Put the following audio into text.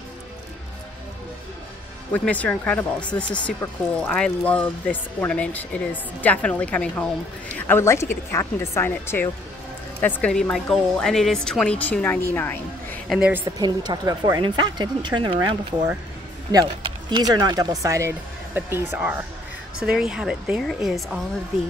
With Mr. Incredible. So this is super cool. I love this ornament. It is definitely coming home. I would like to get the captain to sign it too. That's going to be my goal. And it is $22.99. And there's the pin we talked about before. And in fact, I didn't turn them around before. No, these are not double-sided, but these are. So there you have it. There is all of the